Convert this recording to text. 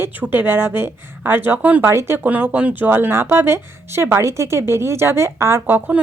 ছুটে বেড়াবে। আর যখন বাড়িতে কোনো রকম জল না পাবে, সে বাড়ি থেকে বেরিয়ে যাবে, আর কখনো।